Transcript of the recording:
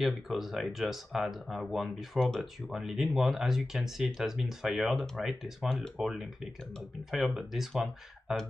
Because I just had one before, but you only need one. As you can see, it has been fired, right? This one, all link click has not been fired, but this one has